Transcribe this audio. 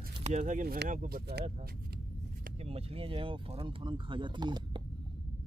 जैसा कि मैंने आपको बताया था कि मछलियाँ जो हैं वो फ़ौरन फ़ौरन खा जाती हैं।